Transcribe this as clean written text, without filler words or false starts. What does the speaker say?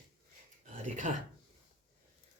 Harika.